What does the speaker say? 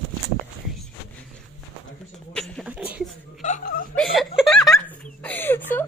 So.